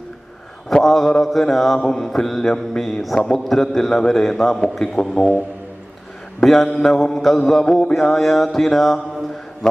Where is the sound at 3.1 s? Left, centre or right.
Centre.